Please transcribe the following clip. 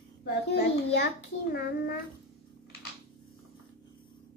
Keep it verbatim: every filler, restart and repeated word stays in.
Chiudi gli occhi, mamma.